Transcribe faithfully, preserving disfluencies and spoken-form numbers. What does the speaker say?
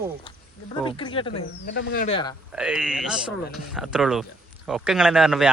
ഇവിടെ പിക്കടിക്ക് പെട്ടെന്ന് എന്നിട്ട് നമുക്ക് ഇങ്ങോട്ട് കയറാം. അത്രേ ഉള്ളൂ. ഒക്കെ നിങ്ങൾ തന്നെ പറഞ്ഞപ്പോ.